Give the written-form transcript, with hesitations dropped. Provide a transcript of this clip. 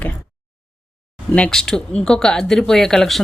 Next ఇంకొక అదిరిపోయే collection.